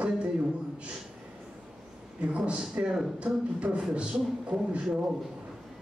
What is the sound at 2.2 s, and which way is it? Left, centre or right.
Speech, right.